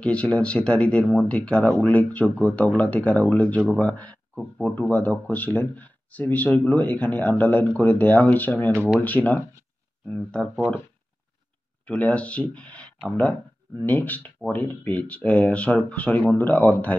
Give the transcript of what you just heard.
কে ছিলেন, সেতারিদের মধ্যে কারা উল্লেখযোগ্য, তবলাতে কারা উল্লেখযোগ্য বা খুব পটু বা দক্ষ ছিলেন, সে বিষয়গুলো এখানে আন্ডারলাইন করে দেয়া হয়েছে, আমি আর বলছি না। তারপর চলে আসছি আমরা নেক্সট পরের পেজ, সরি বন্ধুরা, অধ্যায়।